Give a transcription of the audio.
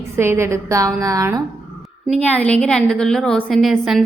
Mix ചെയ്തെടുക്കാവുന്നതാണ്. ഇനി ഞാൻ അതിലേക്ക് 2 തുള്ളി റോസിന്റെ എസൻസ്.